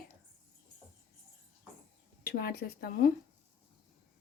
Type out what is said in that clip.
కొంచెం యాడ్ చేస్తాము.